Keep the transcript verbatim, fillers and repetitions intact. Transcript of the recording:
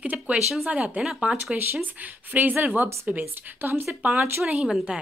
कि जब क्वेश्चंस आ जाते हैं ना, पांच questions phrasal verbs पे बेस्ड, तो हमसे पांचों नहीं बनता है।